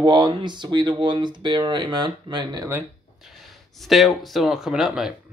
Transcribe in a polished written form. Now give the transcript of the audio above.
Ones, We the Ones, the Birra Man, made in Italy. Still not coming up, mate.